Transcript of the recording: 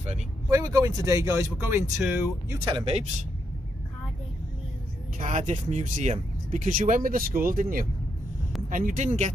Funny. Where we're going today, guys, we're going to... You tell him, babes. Cardiff Museum. Cardiff Museum. Because you went with the school, didn't you? And you didn't get